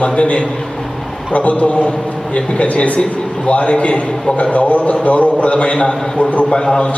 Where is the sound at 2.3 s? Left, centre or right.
Left.